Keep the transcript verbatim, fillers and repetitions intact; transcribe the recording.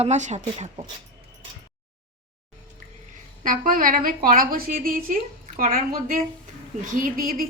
আমার সাথে থাকো। দেখো, এবার আমি কড়া বসিয়ে দিয়েছি, কড়ার মধ্যে ঘি দিয়ে দিচ্ছি।